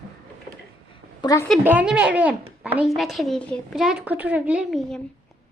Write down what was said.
Burası benim evim. Bana hizmet edildi. Birazcık oturabilir miyim?